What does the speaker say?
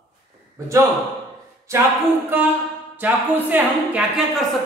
बच्चों, चाकू से हम क्या क्या कर सकते?